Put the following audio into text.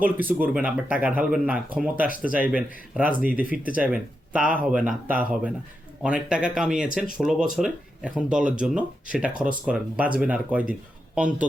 কিছু করবেন, আপনার টাকা ঢালবেন না, ক্ষমতা আসতে চাইবেন, রাজনীতিতে ফিরতে চাইবেন, তা হবে না, তা হবে না। অনেক টাকা কামিয়েছেন 16 বছরে, এখন দলের জন্য সেটা খরচ করেন, বাঁচবেন আর কয়দিন অন্তত।